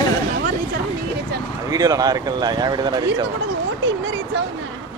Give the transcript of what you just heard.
அவர் reach ஆகும், நீங்க reach ஆகும். வீடியோவில் நான் இருக்கேன்ல, என் வீடியோ தானே ரீச் ஆகும். ஓட்டி இன்னும் ரீச் ஆகுங்க.